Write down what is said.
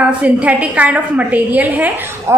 Synthetic kind of material है।